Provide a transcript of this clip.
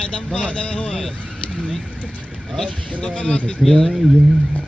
Давай, дорогой. Сколько раз ты Края.